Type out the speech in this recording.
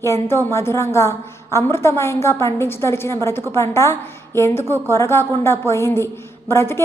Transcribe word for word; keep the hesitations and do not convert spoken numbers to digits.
ఎంతో మధురంగా అమృతమయంగా పండించదలిచిన బ్రతుకు పంట ఎందుకు కొరగాకుండా పోయింది. బ్రతుకే.